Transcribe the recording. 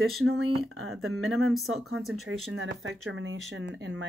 Additionally, the minimum salt concentration that affect germination in my